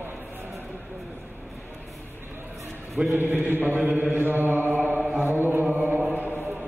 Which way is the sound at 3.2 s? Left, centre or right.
Right.